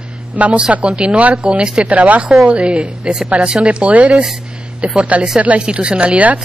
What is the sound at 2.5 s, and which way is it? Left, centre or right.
Speech, right.